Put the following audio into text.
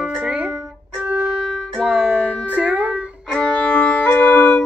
3, 1, 2.